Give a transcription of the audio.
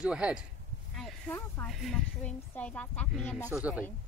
Your head. And it smells like a mushroom, so that's definitely a mushroom. Smells lovely.